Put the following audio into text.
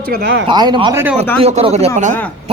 కదా. తాగిన ఆల్రెడీ ప్రతి ఒక్కరు ఒకటి చెప్పనా?